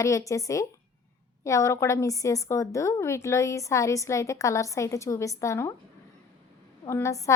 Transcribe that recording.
వచ్చేసి ఎవరు కూడా మిస్ చేసుకోవద్దు. వీటిలో ఈ శారీస్లో అయితే కలర్స్ అయితే చూపిస్తాను. ఉన్న.